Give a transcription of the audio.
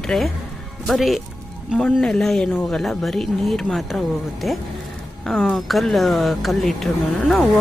ಬರೀ ಮಣ್ಣೆಲ್ಲ ಏನು ಹೋಗಲ್ಲ, ಬರೀ ನೀರು ಮಾತ್ರ ಹೋಗುತ್ತೆ. ಕಲ್ಲಿಟ್ರು.